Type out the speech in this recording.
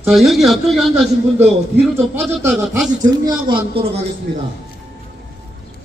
자, 여기 앞쪽에 앉으신 분도 뒤로 좀 빠졌다가 다시 정리하고 앉도록 하겠습니다.